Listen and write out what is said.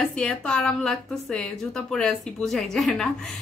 এত আরাম লাগতেছে, জুতা পরে আছি বোঝাই যায় না।